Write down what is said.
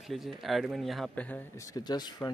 लीजिए एडमिन यहाँ पे है, इसके जस्ट फ्रंट।